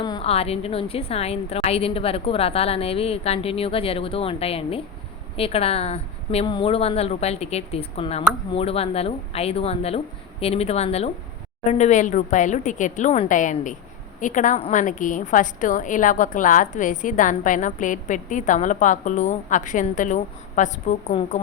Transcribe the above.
6 నుంచి సాయంత్రం 5 వరకు వ్రతాలు అనేవి కంటిన్యూగా జరుగుతూ ఉంటాయండి. ఇక్కడ మేము 300 రూపాయల టికెట్ తీసుకున్నాము. 300, 500, 800, 2000 రూపాయలు టికెట్లు ఉంటాయండి. ఇక్కడ మనకి ఫస్ట్ ఇలా ఒక క్లాత్ వేసి దానిపైన ప్లేట్ పెట్టి తమలపాకులు, అక్షంతలు, పసుపు, కుంకుమ.